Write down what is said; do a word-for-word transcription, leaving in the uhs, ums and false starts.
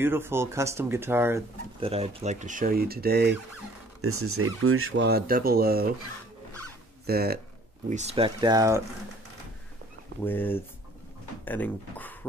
Beautiful custom guitar that I'd like to show you today. This is a Bourgeois double O that we spec'd out with an incredible